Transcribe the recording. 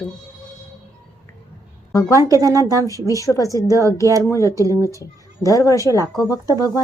ભગવાન કેદારનાથ ધામ વિશ્વ પ્રસિદ્ધ 11મું જ્યોતિર્લિંગ છે. દર વર્ષે લાખો ભક્ત ભગવાન.